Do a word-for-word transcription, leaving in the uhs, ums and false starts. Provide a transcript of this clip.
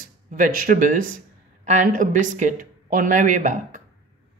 vegetables and a biscuit on my way back.